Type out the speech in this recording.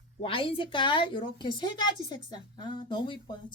와인 색깔 이렇게 세 가지 색상. 아, 너무 이뻐요.